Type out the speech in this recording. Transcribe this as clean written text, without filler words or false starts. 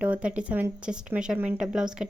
37 chest measurement blouse.